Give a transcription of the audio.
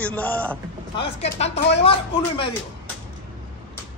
Nada. ¿Sabes qué tanto se va a llevar? 1.5.